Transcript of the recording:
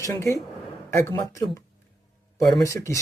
সঙ্গে একমাত্র পরমেশ্বর।